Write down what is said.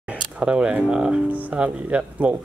拍得好靚啊！3、2、1，冇。